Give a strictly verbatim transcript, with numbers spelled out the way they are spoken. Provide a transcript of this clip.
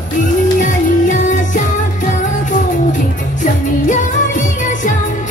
咿呀咿呀，下个不停，想你呀咿呀想。